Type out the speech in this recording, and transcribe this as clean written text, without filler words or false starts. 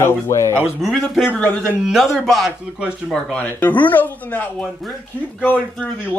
No way. I was moving the papers around. There's another box with a question mark on it. So who knows what's in that one? We're going to keep going through the